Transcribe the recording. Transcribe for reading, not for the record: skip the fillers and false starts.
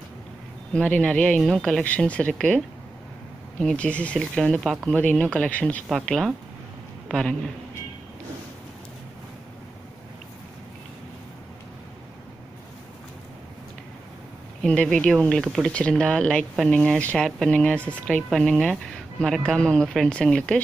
இந்த மாதிரி நிறையா இன்னும் கலெக்ஷன்ஸ் இருக்குது. நீங்கள் ஜிசி சில்கில் வந்து பார்க்கும்போது இன்னும் கலெக்ஷன்ஸ் பார்க்கலாம். பாருங்கள். இந்த வீடியோ உங்களுக்கு பிடிச்சிருந்தா லைக் பண்ணுங்கள், ஷேர் பண்ணுங்கள், சப்ஸ்கிரைப் பண்ணுங்கள். மறக்காமல் உங்கள் ஃப்ரெண்ட்ஸுங்களுக்கு.